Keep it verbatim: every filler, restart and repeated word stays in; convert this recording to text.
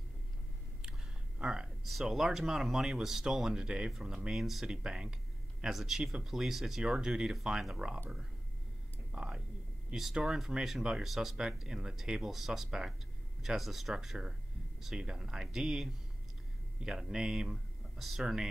All right, so a large amount of money was stolen today from the main city bank. As the chief of police, it's your duty to find the robber. Uh, you store information about your suspect in the table suspect, which has the structure. So you've got an I D, you got a name, a surname,